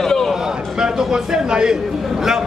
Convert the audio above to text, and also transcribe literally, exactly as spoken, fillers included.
Mais tokosenga ye. La.